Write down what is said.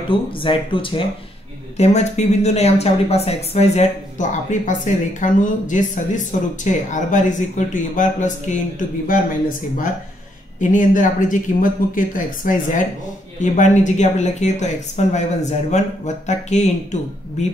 2 Z2 છે. તેમજ પી બિંદુના યામ છે આપણી પાસે x Y Z. તો આપણી પાસે રેખાનું જે સદિશ સ્વરૂપ છે r bar is equal to a bar plus k into b bar minus a bar, એની અંદર આપણે જે કિંમત મૂકીએ તો x Y Z, એ બારની જગ્યાએ આપણે લખીએ તો x1 y1 z1 વત્તા કે ઇન્ટુ બી.